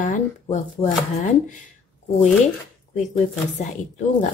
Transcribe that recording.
Buah-buahan, kue-kue basah itu nggak.